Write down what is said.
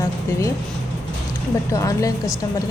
ಹಾಕ್ತೀವಿ. But online ಕಸ್ಟಮರ್ಗೆ.